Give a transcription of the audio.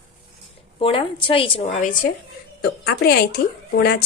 5.75 ઇંચનું આવે છે. તો આપણે અહીંથી પોણા